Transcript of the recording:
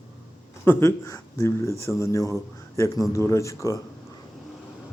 Дивляться на нього, як на дурачка.